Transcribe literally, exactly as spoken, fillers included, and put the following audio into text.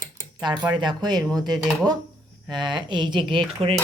তারপরে দেখো এর মধ্যে দেব এই যে গ্রেট করে।